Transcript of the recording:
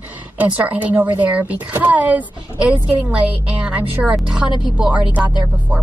And start heading over there because it is getting late and I'm sure a ton of people already got there before.